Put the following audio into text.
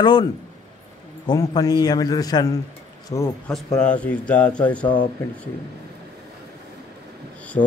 Alone. Company amelioration. So phosphorus is the choice of medicine. So.